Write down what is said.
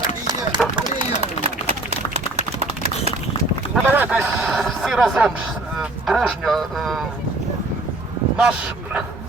Ну, давайте всі разом дружньо. Наш.